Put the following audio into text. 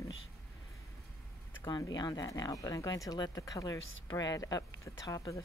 It's gone beyond that now, but I'm going to let the color spread up the top of the